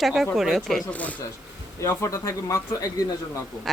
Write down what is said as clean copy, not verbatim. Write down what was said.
টাকা করে, ওকে। 650। এই অফারটা থাকবে মাত্র একদিনের জন্য আপু।